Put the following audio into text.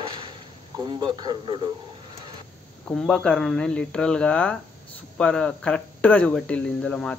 కుంభకర్ణుడు. కుంభకర్ణుని లిటరల్గా సూపర్ కరెక్ట్గా చూపెట్టిల్లు ఇందులో మాత్రం.